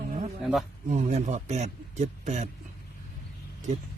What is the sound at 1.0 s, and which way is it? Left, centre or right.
Speech, right.